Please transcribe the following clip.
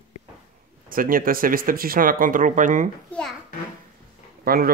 Sedněte si, vy jste přišla na kontrolu, paní? Já. Panu.